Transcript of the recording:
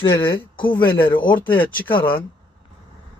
Kuvveleri ortaya çıkaran.